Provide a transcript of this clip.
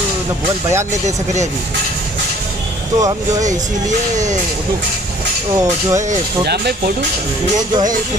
न बोल बयान नहीं दे सक रहे अभी। तो हम जो है इसीलिए वो जो है फोटो ये जो है।